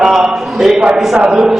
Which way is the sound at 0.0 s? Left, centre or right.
Centre.